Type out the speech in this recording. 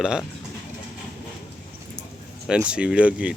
Friends, ఈ వీడియోకి.